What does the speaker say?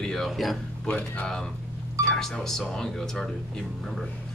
Video. Yeah. But gosh, that was so long ago. It's hard to even remember.